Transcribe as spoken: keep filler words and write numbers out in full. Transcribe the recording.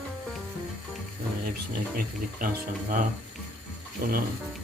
Böyle hepsini ekmekledikten sonra bunu.